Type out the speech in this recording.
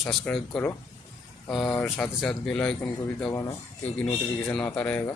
Subscribe करो और साथ ही साथ बेल आइकन को भी दबाना, क्योंकि नोटिफिकेशन आता रहेगा।